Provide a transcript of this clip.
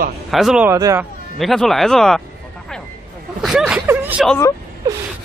还是落了，对啊，没看出来是吧？好大呀！你小子。